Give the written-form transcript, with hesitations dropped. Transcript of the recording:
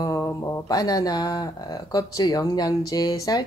뭐 바나나 껍질 영양제, 쌀.